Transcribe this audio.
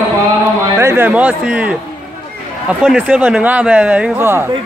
Pei ve mo si. A phone ni silver na nga ve ve ing so.